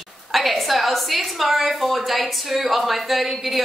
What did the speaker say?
Okay, so I'll see you tomorrow for day 2 of my 30 video